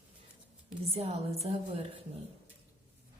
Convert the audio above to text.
Взяли за верхній.